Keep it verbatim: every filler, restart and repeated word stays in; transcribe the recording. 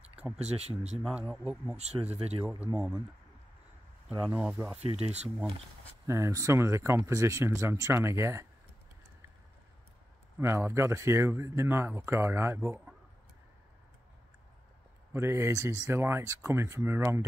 Compositions, it might not look much through the video at the moment, but I know I've got a few decent ones. Now, some of the compositions I'm trying to get, well, I've got a few, they might look alright, but what it is, is the light's coming from the wrong